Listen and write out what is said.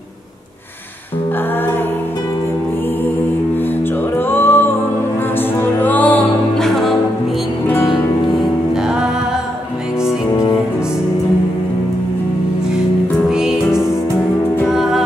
Ay de mí, llorona, llorona, mi niñita mexiquense. Te fuiste.